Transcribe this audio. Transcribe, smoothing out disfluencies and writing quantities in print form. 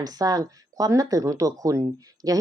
สร้างความนับถือของตัวคุณ อย่าให้